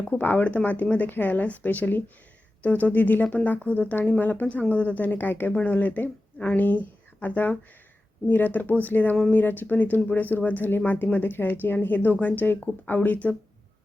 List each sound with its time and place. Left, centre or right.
0.1 s speech: left